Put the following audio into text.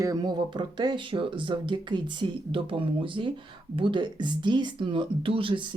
Мова про те, що завдяки цій допомозі буде здійснено дуже